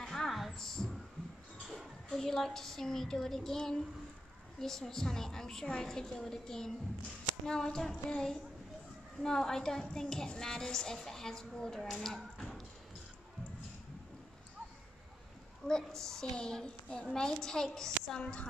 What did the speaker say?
Eyes. Would you like to see me do it again? Yes, Miss Honey, I'm sure I could do it again. No, I don't really. No, I don't think it matters if it has water in it. Let's see. It may take some time.